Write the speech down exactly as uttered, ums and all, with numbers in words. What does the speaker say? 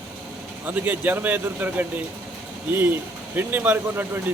అందుకే జనమే ఎదురు తిరగండి. ఈ పిండి మరకున్నటువంటి.